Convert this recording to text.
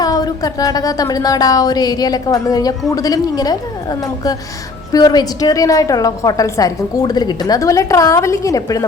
ആ ഒരു കർണാടക, തമിഴ്നാട് ആ ഒരു ഏരിയയിലൊക്കെ വന്നു കഴിഞ്ഞാൽ കൂടുതലും ഇങ്ങനെ നമുക്ക് പ്യുവർ വെജിറ്റേറിയൻ ആയിട്ടുള്ള ഹോട്ടൽസ് ആയിരിക്കും കൂടുതൽ കിട്ടുന്നത്. അതുപോലെ ട്രാവലിങ്ങിന് എപ്പോഴും.